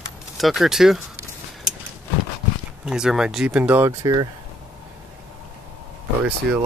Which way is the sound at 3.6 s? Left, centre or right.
Right.